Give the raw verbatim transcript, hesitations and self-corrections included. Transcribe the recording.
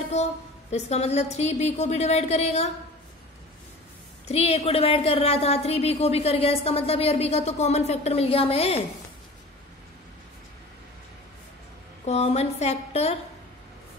को, तो इसका मतलब थ्री बी को भी डिवाइड करेगा। थ्री ए को डिवाइड कर रहा था, थ्री बी को भी कर गया, इसका मतलब ए और बी का तो कॉमन फैक्टर मिल गया हमें, कॉमन फैक्टर।